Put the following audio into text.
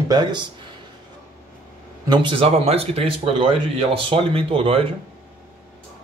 Pérez. Não precisava mais que 3 Prodroid e ela só alimenta o Droid.